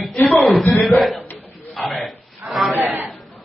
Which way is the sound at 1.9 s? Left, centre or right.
Centre.